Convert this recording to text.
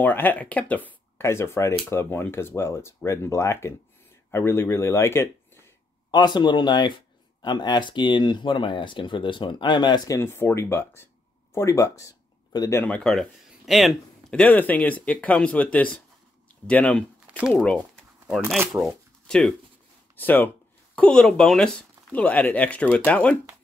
I kept the Kizer Friday Club one because, well, it's red and black, and I really, really like it. Awesome little knife. I'm asking, what am I asking for this one? I am asking 40 bucks. 40 bucks for the denim micarta. And the other thing is it comes with this denim tool roll or knife roll too. So cool little bonus, a little added extra with that one.